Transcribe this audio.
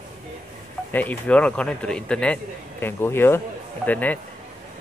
Then if you want to connect to the internet, you can go here, internet.